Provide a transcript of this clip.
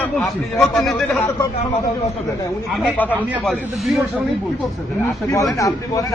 প্রতিনিধির হাতে সব ক্ষমতা। উনি কথা বলতে বলেন। কি বলছেন? আপনি বলেন, আপনি বলেন।